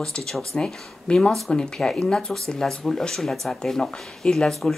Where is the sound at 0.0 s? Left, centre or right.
Centre.